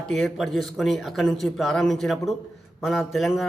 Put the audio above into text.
ఏర్పాటు చేసుకొని అక్కడి నుంచి ప్రారంభించినప్పుడు మన తెలంగాణ.